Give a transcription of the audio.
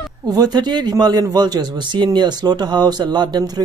Over 38 Himalayan vultures were seen near a slaughterhouse at Lad Demthring